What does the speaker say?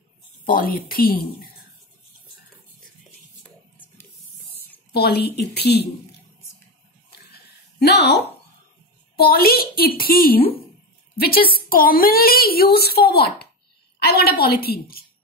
Polyethene. Polyethene. Now, polyethene, which is commonly used for what? I want a polythene.